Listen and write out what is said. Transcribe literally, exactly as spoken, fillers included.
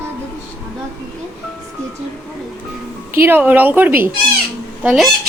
সাদা থাকে স্কেচের পরে। কি রং করবি তাহলে?